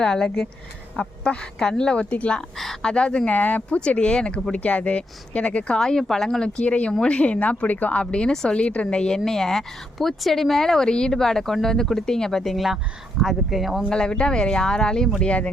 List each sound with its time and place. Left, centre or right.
0.0 s speech: centre
3.2 s speech: left
3.8 s speech: left
5.7 s a woman's voice: centre
6.6 s speech: left
7.9 s a woman's voice: left; by 12.6 s centre
13.2 s speech: centre
13.9 s speech: left